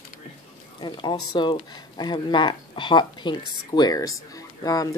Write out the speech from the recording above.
And also I have matte hot pink squares.